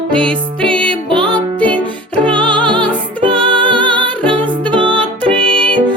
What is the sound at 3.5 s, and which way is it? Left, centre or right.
Music, centre.